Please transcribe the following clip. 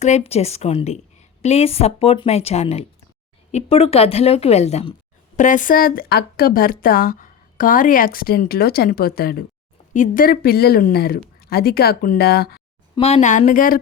Subscribe చేసుకోండి. Please support my channel. ఇప్పుడు కథలోకి వెళ్దాం. ప్రసాద్ అక్క భర్త కారు యాక్సిడెంట్లో చనిపోతాడు. ఇద్దరు పిల్లలున్నారు. అది కాకుండా మా నాన్నగారు.